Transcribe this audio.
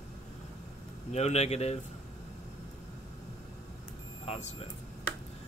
No negative, positive.